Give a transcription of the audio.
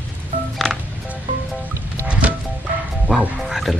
Wow, ada